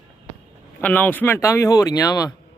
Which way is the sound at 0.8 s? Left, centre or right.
Centre.